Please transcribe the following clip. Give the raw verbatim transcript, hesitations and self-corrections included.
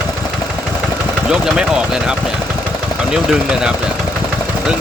ยกยังไม่ออกเลยนะครับเนี่ย เอานิ้วดึงเลยนะครับเนี่ย ดึง